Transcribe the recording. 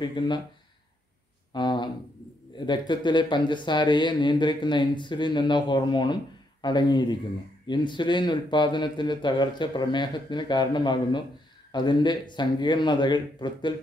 രക്തത്തിലെ പഞ്ചസാരയെ നിയന്ത്രിക്കുന്ന ഇൻസുലിൻ എന്ന ഹോർമോണും അടങ്ങിയിരിക്കുന്നു. ഇൻസുലിൻ ഉൽപ്പാദനത്തിൻ്റെ തകർച്ച പ്രമേഹത്തിന് കാരണമാകുന്നു. അതിൻ്റെ സങ്കീർണതകൾ.